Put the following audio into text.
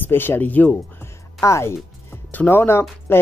Especially you. I tunaona.